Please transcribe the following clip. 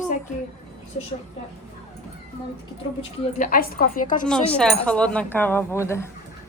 Всякі, все, що треба. Навіть такі трубочки є для iced coffee. Я кажу, все є Ну, все, для iced холодна кава буде.